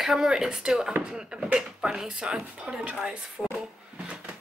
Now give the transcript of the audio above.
Camera is still acting a bit funny, so I apologise for